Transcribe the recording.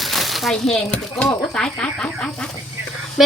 ไฟแห้งนี่ก็โอ้ ตาย ตาย ตาย ตาย ตาย